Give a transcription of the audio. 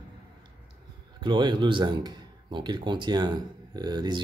Chlorure de zinc. Donc il contient les